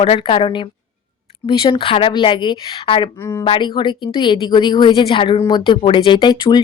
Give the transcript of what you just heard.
পড়ার কারণে ভীষণ খারাপ লাগে। আর বাড়ি ঘরে কিন্তু এদিক ওদিক হয়ে যে ঝাড়ুর মধ্যে পড়ে যায়, তাই চুল।